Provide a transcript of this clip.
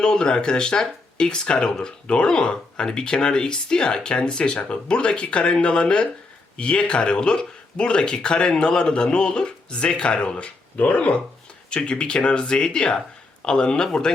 Ne olur arkadaşlar? X kare olur. Doğru mu? Hani bir kenarı x'ti ya, kendisi çarpı. Buradaki karenin alanı y kare olur. Buradaki karenin alanı da ne olur? Z kare olur. Doğru mu? Çünkü bir kenarı z'ydi ya. Alanını buradan.